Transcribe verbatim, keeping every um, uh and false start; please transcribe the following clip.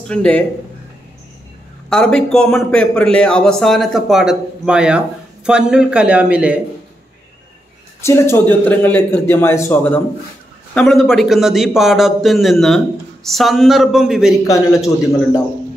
ന്റെ Arabic common പേപ്പറിലെ അവസാനത്തെ പാഠമായ ഫന്നുൽ കലാമിലെ ചില ചോദ്യോത്തരങ്ങളിലേക്ക് ഹൃദ്യമായ സ്വാഗതം. നമ്മളിന്ന് പഠിക്കുന്നത് ഈ പാഠത്തിൽ നിന്ന് സന്ദർഭം വിവരിക്കാനുള്ള ചോദ്യങ്ങളുണ്ടാവും.